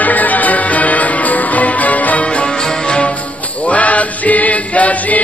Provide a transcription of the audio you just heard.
وامشي.